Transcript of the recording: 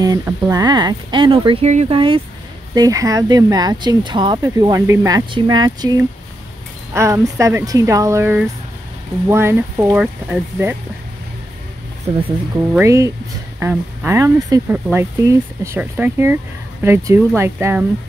In black. And over here, you guys, they have the matching top if you want to be matchy matchy. $17, 1/4 a zip. So this is great. I honestly like these shirts right here, but I do like them.